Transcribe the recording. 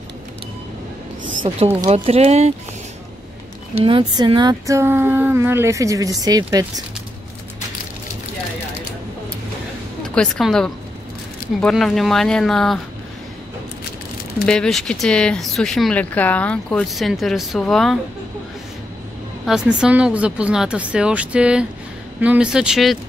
Са тук вътре на цената на лев и 95. Тук искам да обърна внимание на бебешките сухи млека, който се интересува. Аз не съм много запозната все още, но мисля, че